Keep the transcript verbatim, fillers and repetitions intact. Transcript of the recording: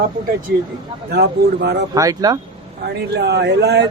दहा फुटाची आहे ती, दहा फूट, बारा फूट. हाईटला? आणि ला- ह्याला आहे.